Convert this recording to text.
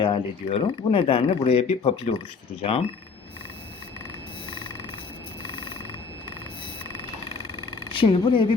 Hayal ediyorum. Bu nedenle buraya bir papil oluşturacağım. Şimdi buraya bir